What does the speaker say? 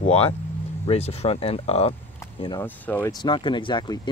Squat, raise the front end up, you know, so it's not going to exactly